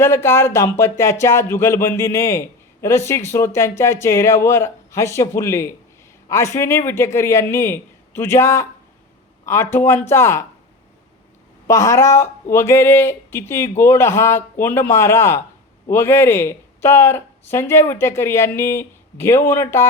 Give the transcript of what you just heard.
गझलकार दाम्पत्याच्या जुगलबंदीने रसिक श्रोत्यांच्या चेहऱ्यावर हास्य फुलले. अश्विनी विटेकर यांनी तुझ्या आठवणींचा पहारा वगैरे, किती गोड हा कोंडमारा वगैरे, तर संजय विटेकर यांनी घेऊन टाक.